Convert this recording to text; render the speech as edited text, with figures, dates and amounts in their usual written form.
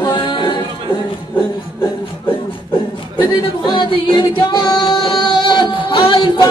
تدري بهذه الكون هاي.